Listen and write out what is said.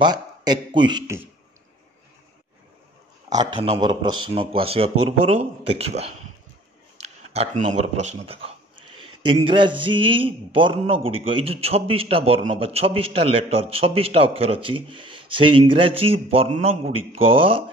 ବା 21ଟି। 8 ନମ୍ବର ପ୍ରଶ୍ନକୁ ଆସିବା ପୂର୍ବରୁ ଦେଖିବା। 8 ନମ୍ବର ପ୍ରଶ୍ନ ଦେଖ, ଇଂରାଜୀ ବର୍ଣ୍ଣ ଗୁଡ଼ିକ, ଏଇ ଯେଉଁ 26ଟା ବର୍ଣ୍ଣ ବା 26ଟା ଲେଟର, 26ଟା ଅକ୍ଷର ଅଛି, ସେଇ ଇଂରାଜୀ ବର୍ଣ୍ଣ ଗୁଡ଼ିକ।